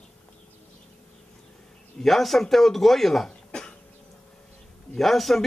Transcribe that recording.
Ja sam te odgojila. Ja sam